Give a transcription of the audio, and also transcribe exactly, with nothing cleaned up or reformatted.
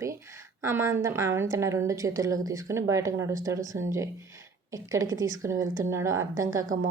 అమాంతం ఆమెను తన రెండు చేతుల్లోకి తీసుకుని బయటకు నడుస్తాడు సంజయ్. ఎక్కడికి తీసుకుని వెళ్తున్నాడో అర్థం కాక.